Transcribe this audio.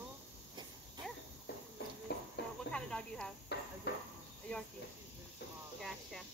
Yeah. What kind of dog do you have? A Yorkie. A Yorkie. She's really small. Gotcha.